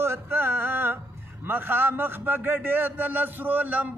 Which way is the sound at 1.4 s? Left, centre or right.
Right.